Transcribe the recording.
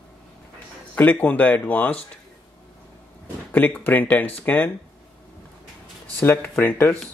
Click on the advanced, click print and scan, select printers.